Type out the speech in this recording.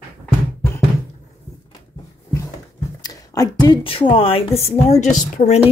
I did try this largest